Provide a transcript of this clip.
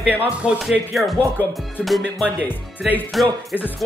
Fam, I'm Coach J. Pierre, and welcome to Movement Mondays. Today's drill is a squat.